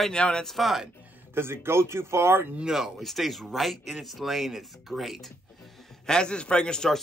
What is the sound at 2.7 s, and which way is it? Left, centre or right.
Speech, centre.